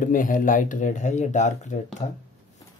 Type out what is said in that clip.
में है, light red है, ये डार्क रेड था।